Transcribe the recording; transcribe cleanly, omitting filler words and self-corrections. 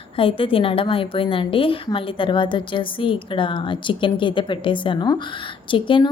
అయితే తినడం అయిపోయిందండి. మళ్ళీ తర్వాత వచ్చేసి ఇక్కడ చికెన్కి అయితే పెట్టేశాను. చికెను.